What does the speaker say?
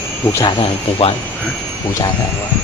บูชาเท่าไหร่ไปไหว้ บูชาเท่าไหร่วะ